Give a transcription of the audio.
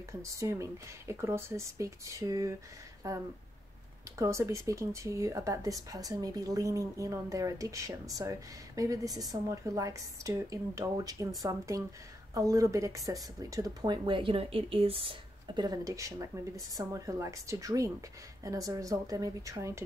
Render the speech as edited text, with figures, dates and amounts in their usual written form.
Consuming. It could also speak to, could also be speaking to you about this person maybe leaning in on their addiction. So maybe this is someone who likes to indulge in something a little bit excessively, to the point where, you know, it is a bit of an addiction. Like maybe this is someone who likes to drink, and as a result they may be trying to